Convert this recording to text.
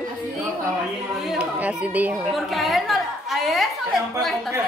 Así dijo. Así dijo. Porque a él no, a eso le cuesta.